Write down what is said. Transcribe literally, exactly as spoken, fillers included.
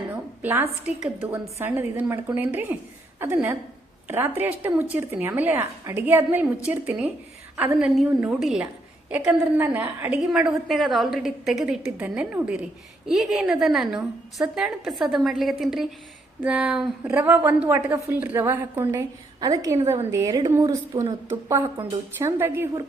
ನಾನು ಪ್ಲಾಸ್ಟಿಕ್ಕದ್ದು ಒಂದು ಸಣ್ಣದು ಇದನ್ನು ಮಾಡ್ಕೊಂಡೇನ್ರಿ. ಅದನ್ನು ರಾತ್ರಿ ಅಷ್ಟೇ ಮುಚ್ಚಿರ್ತೀನಿ, ಆಮೇಲೆ ಅಡುಗೆ ಆದಮೇಲೆ ಮುಚ್ಚಿರ್ತೀನಿ. ಅದನ್ನು ನೀವು ನೋಡಿಲ್ಲ, ಯಾಕಂದ್ರೆ ನಾನು ಅಡುಗೆ ಮಾಡೋ ಹೊತ್ನಾಗ ಅದು ಆಲ್ರೆಡಿ ತೆಗೆದಿಟ್ಟಿದ್ದನ್ನೇ ನೋಡಿರಿ. ಈಗ ಏನದ, ನಾನು ಸತ್ಯನಾರಾಯಣ ಪ್ರಸಾದ ಮಾಡ್ಲಿಕತ್ತೀನಿ ರೀ. ರವೆ ಒಂದು ವಾಟಗ ಫುಲ್ ರವೆ ಹಾಕ್ಕೊಂಡೆ. ಅದಕ್ಕೇನದ, ಒಂದು ಎರಡು ಮೂರು ಸ್ಪೂನು ತುಪ್ಪ ಹಾಕ್ಕೊಂಡು ಚೆಂದಾಗಿ ಹುರ್ಕೊಂಡು.